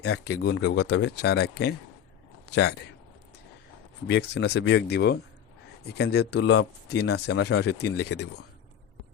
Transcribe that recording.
1কে গুণ করবো, কত হবে? 4 একে 4। বিয়োগ চিহ্ন আছে, বিয়োগ দিব। এখানে যেহেতু লব 3 আছে, আমরা সরাসরি 3 লিখে দেব।